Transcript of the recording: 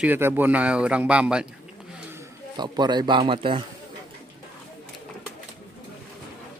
Tæ bun na dang bam bait. Toh por ai bam katæ.